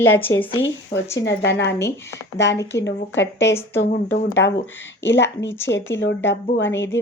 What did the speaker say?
ఇలా చేసి వచ్చిన ధనాన్ని దానికి నువ్వు కట్టేస్తూ ఉంటూ ఉంటావు. ఇలా నీ చేతిలో డబ్బు అనేది.